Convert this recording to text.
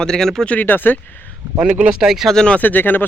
আমাদের এখানে প্রচুর ইট আছে, অনেকগুলো স্ট্রাইক সাজানো আছে, যেখানে।